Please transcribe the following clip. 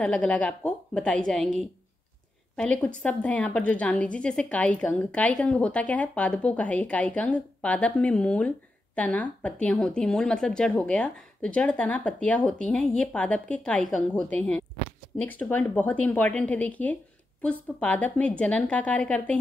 अलग अलग आपको बताई जाएंगी। पहले कुछ शब्द हैं यहाँ पर जो जान लीजिए, जैसे कायिक अंग। कायिक अंग होता क्या है? पादपों का है ये कायिक अंग। पादप में मूल, तना, पत्तियां होती हैं। मूल मतलब जड़ हो गया, तो जड़, तना, पत्तियां होती हैं, ये पादप के कायिक अंग होते हैं। नेक्स्ट पॉइंट बहुत ही इंपॉर्टेंट है, देखिए, पुष्प पादप में जनन का कार्य करते हैं।